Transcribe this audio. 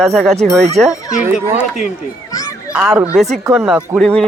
কাছাকাছি হয়েছে, আর বেশিক্ষণ না, 20 মিনিট।